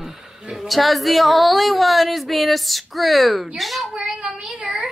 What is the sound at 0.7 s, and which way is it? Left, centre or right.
Speech, centre.